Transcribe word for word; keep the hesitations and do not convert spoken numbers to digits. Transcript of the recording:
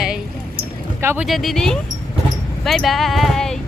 કા પૂજા દીદી, bye bye.